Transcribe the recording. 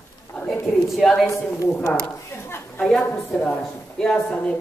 A ne kriči, ja nisem gluha. A jako strašno. Ja sam ne.